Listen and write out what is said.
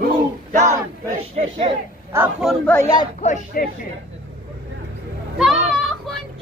دان فشته شه، آخوند باید کشته شه. تا آخوند.